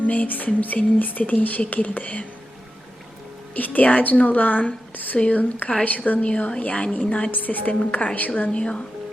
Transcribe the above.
Mevsim senin istediğin şekilde. İhtiyacın olan suyun karşılanıyor, yani inanç sistemin karşılanıyor.